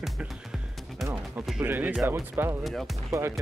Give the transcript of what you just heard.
Mais non, on peut pas gêner, c'est à moi que tu parles, là. Regarde. Pas.